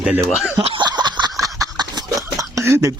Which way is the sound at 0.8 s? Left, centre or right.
Right.